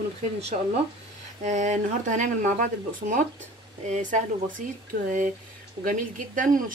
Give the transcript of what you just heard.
بخير ان شاء الله. النهارده هنعمل مع بعض البقسماط، سهل وبسيط وجميل جدا. وان